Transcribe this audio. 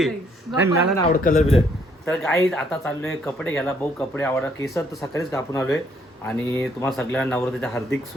नाही, मला ना आवड कलर बिलर. तर काही आता चाललोय कपडे घ्यायला. भाऊ कपडे आवडा. केसर तर सकाळीच कापून आलोय. आणि तुम्हाला सगळ्यांना नवरात्रीच्या हार्दिक.